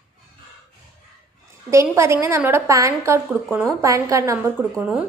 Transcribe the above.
தென் பார்த்தீங்கன்னா நம்மளோட pan card கொடுக்கணும், pan card number கொடுக்கணும்.